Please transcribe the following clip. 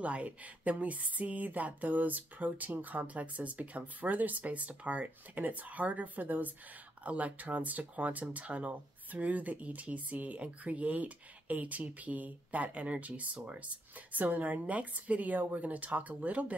Light, then we see that those protein complexes become further spaced apart, and it's harder for those electrons to quantum tunnel through the ETC and create ATP, that energy source. So in our next video, we're going to talk a little bit